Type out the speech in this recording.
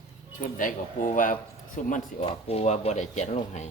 ชุดใดก็ปูว่าซุมมันสิออกปูว่าบ่ได้เขียนลงให้